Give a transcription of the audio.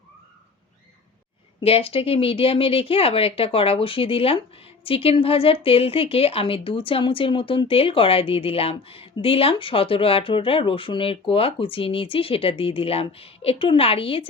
গ্যাসটাকে মিডিয়ামে রেখে আবার একটা কড়া বসিয়ে দিলাম। চিকেন ভাজার তেল থেকে আমি 2 চামচের মতন তেল কড়ায় দিয়ে দিলাম। দিলাম 17-18টা রসুনের কোয়া কুচিয়ে নিয়েছি, সেটা দিয়ে দিলাম। একটু নাড়িয়ে।